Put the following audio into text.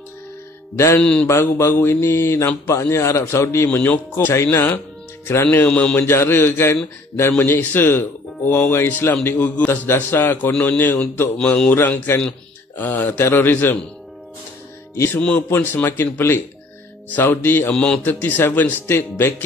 Dan baru-baru ini nampaknya Arab Saudi menyokong China kerana memenjarakan dan menyeksa orang-orang Islam di Uyghur atas dasar kononnya untuk mengurangkan terorisme. Ini semua pun semakin pelik. Saudi among 37 state backing.